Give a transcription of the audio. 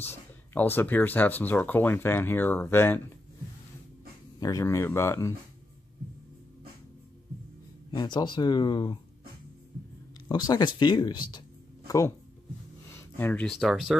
It also appears to have some sort of cooling fan here or vent. There's your mute button. And it's also looks like it's fused. Cool. Energy Star.